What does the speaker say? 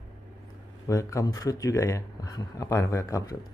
Welcome fruit juga ya. Apa welcome fruit?